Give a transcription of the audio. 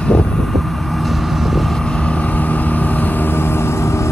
(no speech)